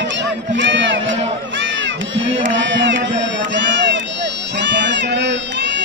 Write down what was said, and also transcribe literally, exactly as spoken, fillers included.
जित्थै भी आवाज चाहता जाए संपर्क करे।